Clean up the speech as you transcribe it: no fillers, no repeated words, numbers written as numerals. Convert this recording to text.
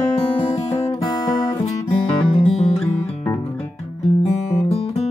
(no speech)